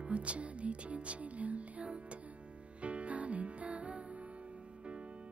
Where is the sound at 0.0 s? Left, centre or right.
Right.